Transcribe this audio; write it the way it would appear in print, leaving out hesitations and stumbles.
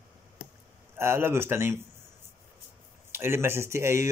Levystä, niin ilmeisesti ei.